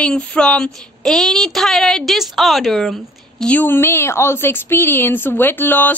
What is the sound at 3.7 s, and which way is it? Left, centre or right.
Speech, left.